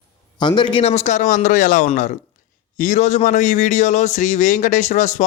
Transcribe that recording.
అందరికీ నమస్కారం. అందరూ ఎలా ఉన్నారు? ఈరోజు మనం ఈ వీడియోలో శ్రీ వెంకటేశ్వర స్వామి.